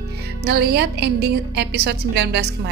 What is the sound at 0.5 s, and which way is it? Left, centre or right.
A woman's voice, right.